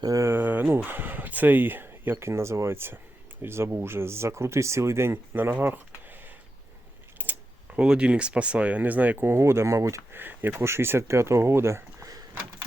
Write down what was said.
Ну, цей, як він називається? Забув вже. Закрутись цілий день на ногах. Холодильник спасає. Не знаю, якого года, мабуть, якого 65-го года.